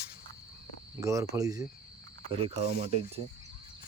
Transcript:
ગવાર ફળી છે, ઘરે ખાવા માટે જ છે.